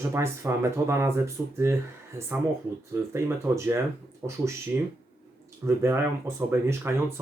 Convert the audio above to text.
Proszę Państwa, metoda na zepsuty samochód. W tej metodzie oszuści wybierają osobę mieszkającą